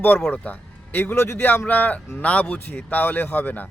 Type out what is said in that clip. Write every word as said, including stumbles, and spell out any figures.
বর্বরতা। এগুলো যদি আমরা না বুঝি তাহলে হবে না।